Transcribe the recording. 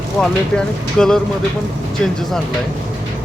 Quality आणि कलरमध्ये पण चेंजेस आणला आहे.